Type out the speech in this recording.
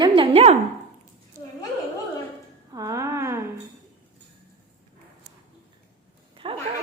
냠냠냠। হ্যাঁ, খাও খাও।